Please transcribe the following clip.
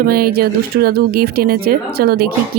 এই যে দুষ্টু দাদু গিফট এনেছে, চলো দেখি কি।